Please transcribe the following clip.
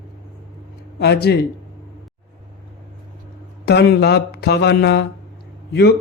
આજે ધન લાભ થવાના યોગ.